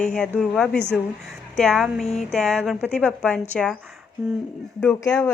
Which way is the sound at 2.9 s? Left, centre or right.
Centre.